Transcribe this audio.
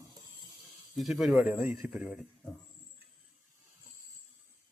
Easy പരിപാടിയാണ്, easy പരിപാടി. ആ.